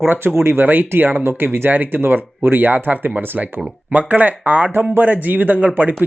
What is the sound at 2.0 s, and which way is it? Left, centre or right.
Speech, right.